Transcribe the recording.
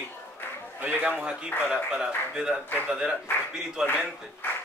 No llegamos aquí para verdadera espiritualmente.